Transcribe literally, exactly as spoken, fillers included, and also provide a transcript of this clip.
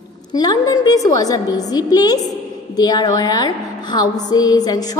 London Bridge was a busy place. There were houses and.